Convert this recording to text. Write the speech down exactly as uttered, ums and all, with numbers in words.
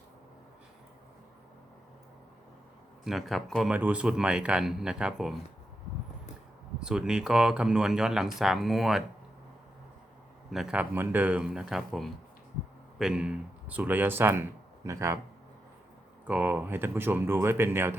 นะครับก็มาดูสูตรใหม่กันนะครับผม สูตรนี้ก็คำนวณย้อนหลัง สาม งวด นะครับเหมือนเดิมนะครับผม เป็นสูตรระยะสั้นนะครับ ก็ให้ท่านผู้ชมดูไว้เป็นแนว